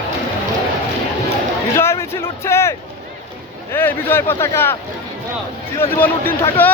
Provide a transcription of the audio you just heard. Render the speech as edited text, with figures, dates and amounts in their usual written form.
বিজয় মিছিল উঠছে, এই বিজয় পতাকা চিরজীবন উড্ডীন থাকো।